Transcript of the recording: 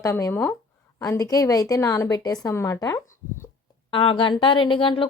మేము. అందుకే ఇవైతే నానబెట్టేసాం అన్నమాట. ఆ గంట 2 గంటలు.